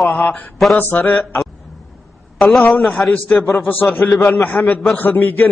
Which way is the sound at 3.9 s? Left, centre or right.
Left.